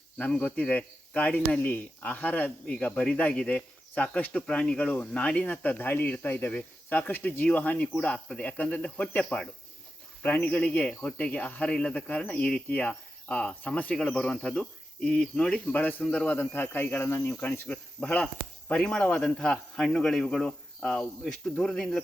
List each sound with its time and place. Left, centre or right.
0.2 s speech: left
2.7 s speech: centre; by 6.5 s left
6.5 s a man's voice: left
10.2 s speech: left; by 12.6 s centre
12.6 s speech: left
14.3 s a man's voice: centre
15.7 s a man's voice: left; by 22.0 s centre